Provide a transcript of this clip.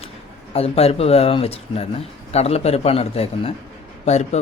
അതും പരിപ്പ് വേവാൻ വെച്ചിട്ടുണ്ടായിരുന്നു. കടലപ്പരിപ്പാണ് എടുത്തേക്കുന്നത്. പരിപ്പ്.